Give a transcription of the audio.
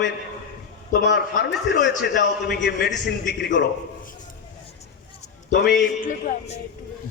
তোমার ফার্মেসি রয়েছে, যাও তুমি গিয়ে মেডিসিন বিক্রি করো। তুমি।